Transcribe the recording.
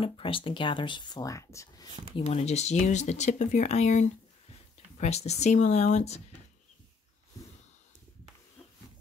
To press the gathers flat. You want to just use the tip of your iron to press the seam allowance.